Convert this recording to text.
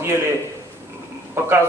Деле показывают.